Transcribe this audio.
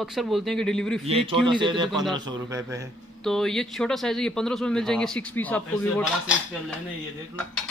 अक्सर बोलते हैं कि डिलीवरी फ्री क्यों नहीं देते दुकानदार? 1500 रुपए पे है। तो ये छोटा साइज है, ये 1500 में मिल जाएंगे 6 पीस आपको। बड़ा साइज पे लेने, ये देख लो।